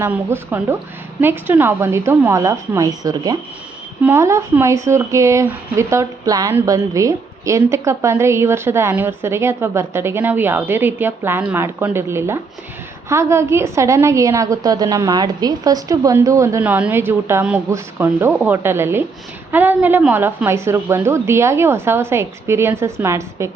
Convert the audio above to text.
ಮುಗಿಸ್ಕೊಂಡು ನೆಕ್ಸ್ಟು ನಾವು ಬಂದಿದ್ದು ಮಾಲ್ ಆಫ್ ಮೈಸೂರಿಗೆ. ಮಾಲ್ ಆಫ್ ಮೈಸೂರಿಗೆ ವಿತೌಟ್ ಪ್ಲ್ಯಾನ್ ಬಂದ್ವಿ. ಎಂತಕ್ಕಪ್ಪ ಅಂದರೆ, ಈ ವರ್ಷದ ಆ್ಯನಿವರ್ಸರಿಗೆ ಅಥವಾ ಬರ್ತಡೇಗೆ ನಾವು ಯಾವುದೇ ರೀತಿಯ ಪ್ಲ್ಯಾನ್ ಮಾಡ್ಕೊಂಡಿರಲಿಲ್ಲ. ಹಾಗಾಗಿ ಸಡನ್ನಾಗಿ ಏನಾಗುತ್ತೋ ಅದನ್ನು ಮಾಡಿದ್ವಿ. ಫಸ್ಟು ಬಂದು ಒಂದು ನಾನ್ ವೆಜ್ ಊಟ ಮುಗಿಸ್ಕೊಂಡು ಹೋಟೆಲಲ್ಲಿ, ಅದಾದಮೇಲೆ ಮಾಲ್ ಆಫ್ ಮೈಸೂರಿಗೆ ಬಂದು ದಿಯಾಗೆ ಹೊಸ ಹೊಸ ಎಕ್ಸ್ಪೀರಿಯನ್ಸಸ್ ಮಾಡಿಸ್ಬೇಕು.